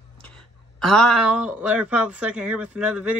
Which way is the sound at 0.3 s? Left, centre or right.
Centre.